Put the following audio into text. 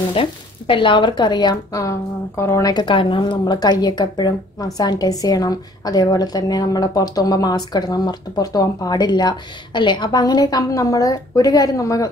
ഇപ്പം എല്ലാവർക്കും അറിയാം, കൊറോണയൊക്കെ കാരണം നമ്മൾ കൈയൊക്കെ എപ്പോഴും സാനിറ്റൈസ് ചെയ്യണം. അതേപോലെ തന്നെ നമ്മൾ പുറത്ത് പോകുമ്പോൾ മാസ്ക് ഇടണം, പുറത്ത് പോകാൻ പാടില്ല അല്ലേ? അപ്പം അങ്ങനെയൊക്കെ ആകുമ്പോൾ നമ്മൾ ഒരു കാര്യം നമ്മൾ